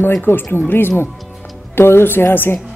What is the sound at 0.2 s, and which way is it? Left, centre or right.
A woman's voice, left.